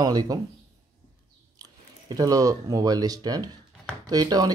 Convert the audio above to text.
আলাইকুম। এটা হলো মোবাইল স্ট্যান্ড। তো এটা অনেক।